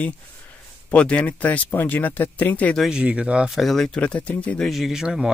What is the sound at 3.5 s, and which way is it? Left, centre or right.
Speech, centre.